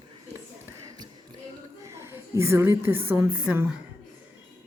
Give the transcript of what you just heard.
І залите сонцем.